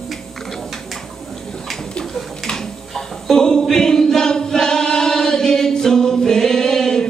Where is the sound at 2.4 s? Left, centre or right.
Centre.